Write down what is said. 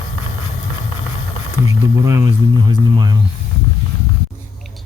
Тож добираємось до нього, знімаємо.